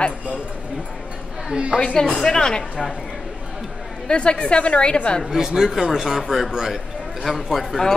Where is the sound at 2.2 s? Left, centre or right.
Centre.